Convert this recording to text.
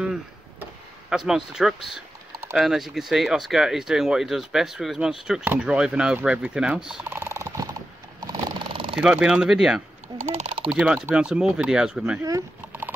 That's monster trucks. And as you can see, Oscar is doing what he does best with his monster trucks and driving over everything else. Do you like being on the video? Mm-hmm. Would you like to be on some more videos with me? Mm-hmm.